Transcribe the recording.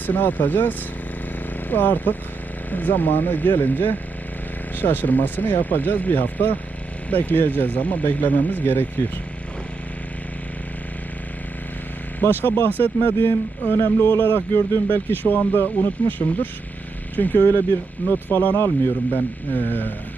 Atacağız. Ve artık zamanı gelince şaşırmasını yapacağız. Bir hafta bekleyeceğiz ama beklememiz gerekiyor. Başka bahsetmediğim, önemli olarak gördüğüm, belki şu anda unutmuşumdur. Çünkü öyle bir not falan almıyorum ben.